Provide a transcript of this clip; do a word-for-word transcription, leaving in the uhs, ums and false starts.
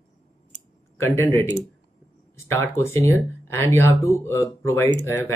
Content rating, start questionnaire, and you have to uh, provide a